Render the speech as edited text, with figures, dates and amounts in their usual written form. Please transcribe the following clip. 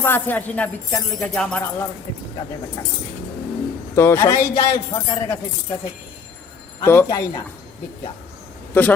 আছে আসি না ভিক্ষার লেগে যে আমার আল্লাহর কাছে ভিক্ষা দেবে টাকা। তো এরাই যায় সরকারের কাছে ভিক্ষা চাইতে। আমি চাই না ভিক্ষা। তো।